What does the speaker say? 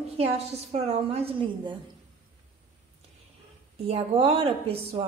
Que haste floral mais linda. E agora, pessoal,